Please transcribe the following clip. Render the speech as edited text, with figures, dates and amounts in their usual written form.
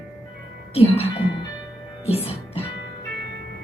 뛰어가고 있었다.